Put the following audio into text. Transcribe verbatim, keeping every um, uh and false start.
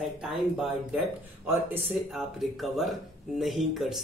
है टाइम बार डेब्ट और इसे आप रिकवर नहीं कर सकते।